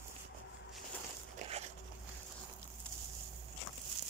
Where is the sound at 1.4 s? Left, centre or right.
Right.